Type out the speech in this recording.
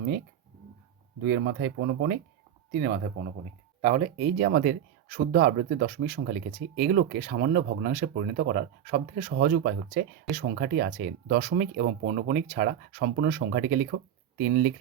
দুইয়ের মাথায় পৌনঃপুনিক, তিনের মাথায় পৌনঃপুনিক। তাহলে এই যে আমাদের শুদ্ধ আবৃত্তি দশমিক সংখ্যা লিখেছি, এগুলোকে সামান্য ভগ্নাংশে পরিণত করার সবথেকে সহজ উপায় হচ্ছে যে সংখ্যাটি আছে দশমিক এবং পৌনঃপুনিক ছাড়া সম্পূর্ণ সংখ্যাটিকে লিখো। 3 লিখলে।